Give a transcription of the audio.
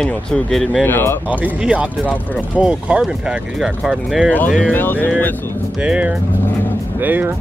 Manual too, gated manual. Yup. Oh, he opted out for the full carbon package. You got carbon there, there, All the bells and whistles. there, there, there.